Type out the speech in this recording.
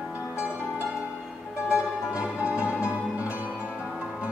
(no speech)